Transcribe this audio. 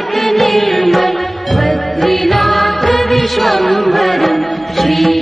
Nirmal Badrinath Vishwambharam Shri.